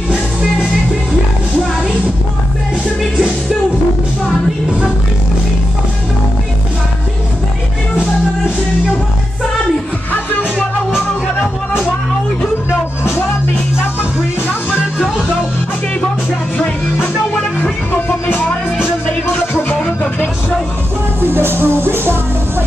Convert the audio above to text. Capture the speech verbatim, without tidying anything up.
I do what I wanna, what I wanna, why oh you know what I mean. Not for greed, not for the dough though. I gave up that dream. I know what a creeper from the artist to the label, the promoter, the mix show. Run to your crew, rewind and play.